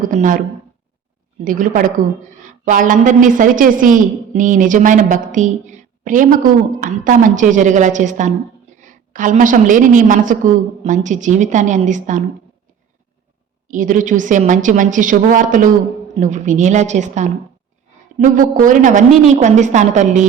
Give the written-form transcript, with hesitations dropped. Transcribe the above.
జరుగుతున్నారు. దిగులు పడకు. వాళ్ళందరినీ సరిచేసి నీ నిజమైన భక్తి ప్రేమకు అంతా మంచే జరిగేలా చేస్తాను. కల్మషం లేని నీ మనసుకు మంచి జీవితాన్ని అందిస్తాను. ఎదురు చూసే మంచి మంచి శుభవార్తలు నువ్వు వినేలా చేస్తాను. నువ్వు కోరినవన్నీ నీకు అందిస్తాను తల్లి.